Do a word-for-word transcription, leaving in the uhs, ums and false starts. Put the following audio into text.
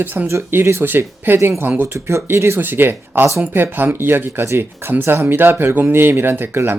삼 주 일 위 소식, 패딩 광고 투표 일 위 소식에 아송페 밤 이야기까지 감사합니다 별곰님이란 댓글.